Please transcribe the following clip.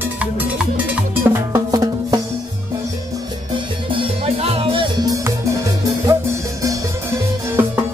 No hay nada, a ver.